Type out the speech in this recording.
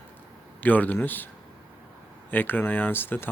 Gördünüz. Ekrana yansıdı.